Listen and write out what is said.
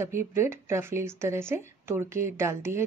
सभी ब्रेड रफली इस तरह से तोड़ के डाल दी है।